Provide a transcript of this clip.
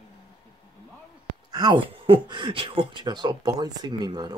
Ow! Georgia, stop biting me, man.